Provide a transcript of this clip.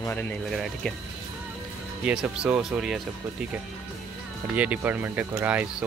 हमारे नहीं लग रहा है, ठीक है। ये सब सो रही है सबको, ठीक है। और ये डिपार्टमेंट देखो राइस।